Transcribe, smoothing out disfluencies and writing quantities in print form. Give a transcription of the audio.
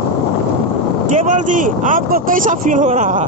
केवल जी, आपको कैसा फील हो रहा?